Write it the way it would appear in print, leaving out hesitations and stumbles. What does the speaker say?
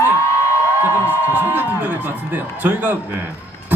자, 그럼 빠르게 불러야 될 것 같은데요. 저희가 네.